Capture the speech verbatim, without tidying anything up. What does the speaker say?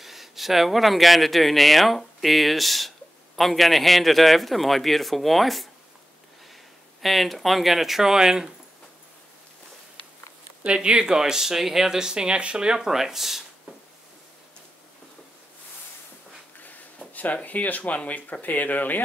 So what I'm going to do now is I'm going to hand it over to my beautiful wife, and I'm going to try and let you guys see how this thing actually operates. So here's one we've prepared earlier.